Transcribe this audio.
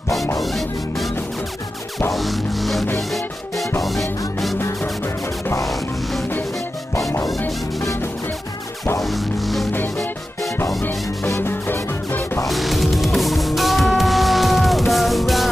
All